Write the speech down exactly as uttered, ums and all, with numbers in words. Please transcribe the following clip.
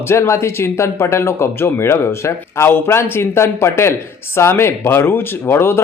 જેલમાંથી ચિંતન પટેલનો કબજો મેળવ્યો છે. આ ઉપરાંત ચિંતન પટેલ સામે ભરૂચ, વડોદરા.